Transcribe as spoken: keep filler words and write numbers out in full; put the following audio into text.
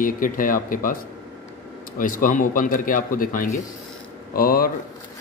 ये किट है आपके पास और इसको हम ओपन करके आपको दिखाएंगे। और।